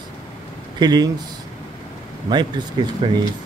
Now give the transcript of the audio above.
feelings, my prescription is.